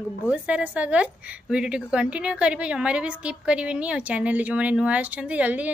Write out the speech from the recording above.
ବହୁତ ସାରା ସ୍ୱାଗତ। ଭିଡ଼ିଓଟିକୁ କଣ୍ଟିନ୍ୟୁ କରିବେ, ଜମାରୁ ବି ସ୍କିପ୍ କରିବେନି। ଆଉ ଚ୍ୟାନେଲରେ ଯେଉଁମାନେ ନୂଆ ଆସିଛନ୍ତି, ଜଲ୍ଦି।